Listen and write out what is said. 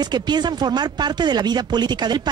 Que piensan formar parte de la vida política del país.